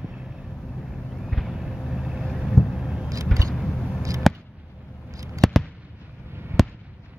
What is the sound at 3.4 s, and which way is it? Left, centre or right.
Vehicle, centre.